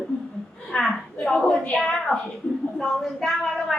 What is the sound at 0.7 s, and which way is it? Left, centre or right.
A woman's voice, centre.